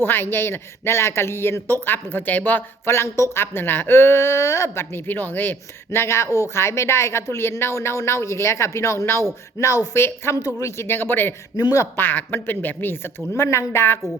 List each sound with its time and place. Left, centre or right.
0.0 s speech: left
9.6 s speech: left
9.9 s speech: left
10.3 s speech: left
11.5 s speech: left
11.9 s speech: left